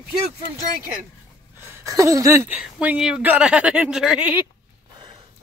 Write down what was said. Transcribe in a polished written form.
Puke from drinking. When you got a head injury.